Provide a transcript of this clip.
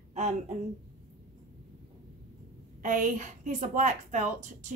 And a piece of black felt to